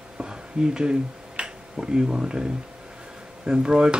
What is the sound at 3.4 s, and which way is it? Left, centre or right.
Speech, centre.